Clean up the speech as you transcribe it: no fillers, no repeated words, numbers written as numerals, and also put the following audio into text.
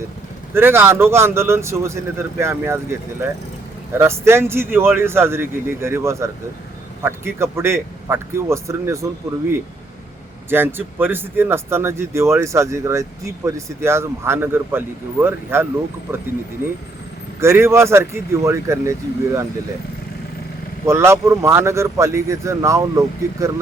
तर एक अनोखं आंदोलन शिवसेनेतर्फे आम्ही आज घेतलेलं आहे. रस्त्यांची दिवाळी साजरी केली गरिबासारखं. फाटकी कपडे, फाटकी वस्त्र नेसून पूर्वी ज्यांची परिस्थिती नसताना जी दिवाळी साजरी करायची, ती परिस्थिती आज महानगरपालिकेवर ह्या लोकप्रतिनिधींनी गरिबासारखी दिवाळी करण्याची वेळ आणलेली आहे. कोल्हापूर महानगरपालिकेचं नाव लौकिक करणं.